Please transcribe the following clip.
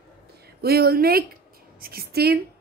We will make 16.